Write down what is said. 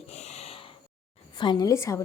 Finally.